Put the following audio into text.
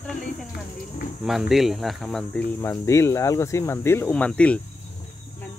Otros le dicen mandil. Mandil, ajá, mandil, mandil, algo así, mandil o mantil.